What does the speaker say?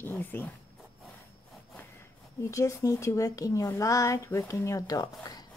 Easy. You just need to work in your light, work in your dark.